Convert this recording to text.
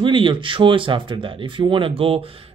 Really your choice after that. If you want to go